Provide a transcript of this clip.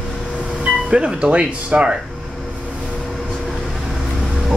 Bit of a delayed start.